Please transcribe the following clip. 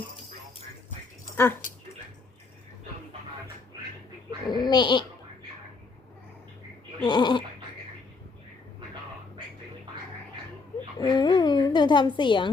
อ่ะ แม่ ดูทำเสียง